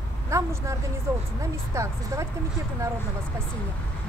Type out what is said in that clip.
Нам нужно организовываться на местах, создавать комитеты народного спасения.